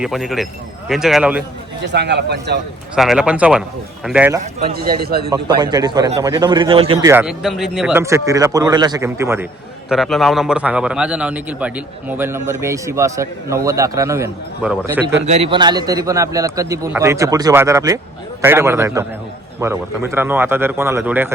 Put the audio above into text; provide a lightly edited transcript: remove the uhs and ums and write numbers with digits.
हे पण इकडे आहेत. यांचे काय लावले? त्यांचे सांगायला 55. सांगायला 55 आणि द्यायला? 45 ला. फक्त 45 पर्यंत, म्हणजे एकदम रिजनेबल किमती आहे आज. एकदम रिजनेबल. एकदम शेतकरीला पुरवडेल अशा किमतीमध्ये. तर आपलं नाव, नंबर सांगा बरं. माझं नाव निखिल पाटील, मोबाईल नंबर 8262901199. कधी पण घरी पण आले तरी पण आपल्याला कधी पण call करा. आता यांचे पुढचे बाजार आपले टाईट भरणार एकदम. चांगले भेटणार आहे, हो. बरोबर. तर मित्रांनो, आता जर कोणाला जोड्या